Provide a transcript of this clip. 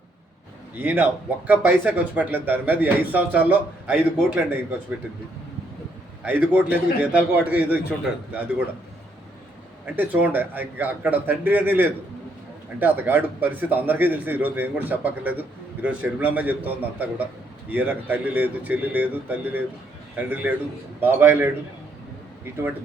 ఈయన ఒక్క పైసా ఖర్చు పెట్టలేదు దాని మీద. ఈ 5 సంవత్సరాల్లో 5 కోట్లు అండి ఆయన ఖర్చు పెట్టింది. 5 కోట్లు ఎందుకు, జీతాలకు వాటిగా ఏదో ఇచ్చి ఉంటాడు అది కూడా. అంటే చూడండి, అక్కడ తండ్రి అని లేదు. అంటే అతగాడు పరిస్థితి అందరికీ తెలిసి ఈరోజు నేను కూడా చెప్పక్కర్లేదు. ఈరోజు షర్మిలమ్మ చెప్తోంది అంతా కూడా. ఈయనకు తల్లి లేదు, చెల్లి లేదు, తల్లి లేదు, తండ్రి లేడు, బాబాయ్ లేడు. ఇటువంటి.